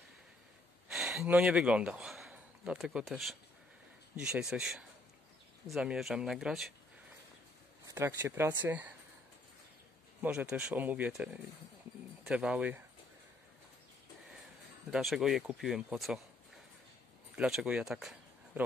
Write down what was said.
No nie wyglądał. Dlatego też dzisiaj coś zamierzam nagrać w trakcie pracy. Może też omówię te wały. Dlaczego je kupiłem, po co, dlaczego ja tak robię.